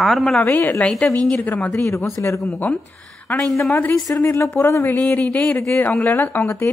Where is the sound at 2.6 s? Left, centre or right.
Left.